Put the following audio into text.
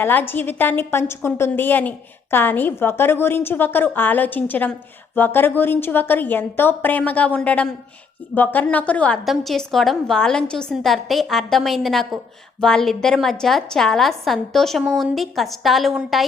ఎలా జీవితాన్ని పంచుకుంటుంది అని. కానీ ఒకరు గురించి ఒకరు ఆలోచించడం, ఒకరి గురించి ఒకరు ఎంతో ప్రేమగా ఉండడం, ఒకరినొకరు అర్థం చేసుకోవడం వాళ్ళని చూసిన తర్వాతే అర్థమైంది నాకు. వాళ్ళిద్దరి మధ్య చాలా సంతోషము ఉంది, కష్టాలు ఉంటాయి.